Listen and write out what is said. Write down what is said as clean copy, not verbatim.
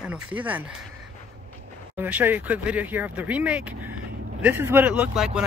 And we'll see you then. I'm going to show you a quick video here of the remake. This is what it looked like when